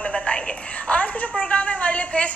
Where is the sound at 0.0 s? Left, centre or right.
Left.